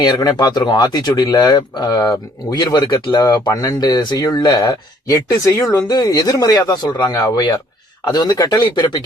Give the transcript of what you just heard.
ஏற்கனவே பார்த்திருக்கோம். ஆத்திச்சூடியில உயிர் வர்க்கத்துல 12 செய்யுள்ல 8 செய்யுள் வந்து எதிர்மறையா தான் சொல்றாங்க ஔவையார். அது வந்து கட்டளை பிறப்பிக்க.